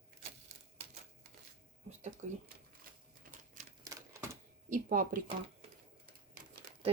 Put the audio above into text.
Ось такий. І паприка.